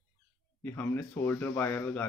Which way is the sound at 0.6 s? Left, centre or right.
Centre.